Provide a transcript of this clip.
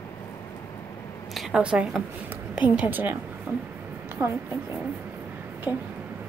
Oh, sorry. I'm paying attention now. I'm thinking. Okay.